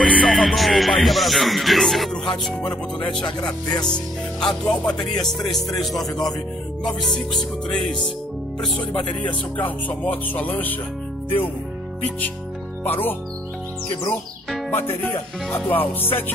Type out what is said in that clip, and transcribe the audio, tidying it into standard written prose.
Salvador, Bahia, Brasil, Sandro, Radiosuburbana.net agradece. Atual Baterias 3399-9553. Precisou de bateria, seu carro, sua moto, sua lancha, deu pit, parou, quebrou, bateria, Atual.